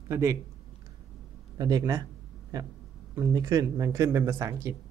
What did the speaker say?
ดอเด็ก ดอเด็กนะ ครับมันไม่ขึ้น มันขึ้นเป็นภาษาอังกฤษ